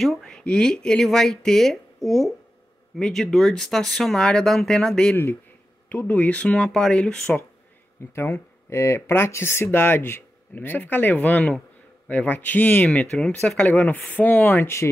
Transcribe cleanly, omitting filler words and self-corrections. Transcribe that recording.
E ele vai ter o medidor de estacionária da antena dele. Tudo isso num aparelho só. Então, praticidade. Não precisa ficar levando watímetro, não precisa ficar levando fonte.